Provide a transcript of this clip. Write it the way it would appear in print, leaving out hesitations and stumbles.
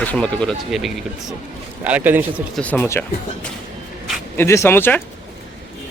মতো করে হচ্ছে গিয়ে বিক্রি করতেছে। আরেকটা জিনিস হচ্ছে, হচ্ছে সমোচা। এই যে সমোচা।